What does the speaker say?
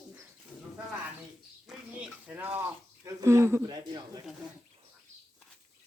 น้องสลานี่คืองี้ใช่เนาะคือผู้ใดพี่น้องเลย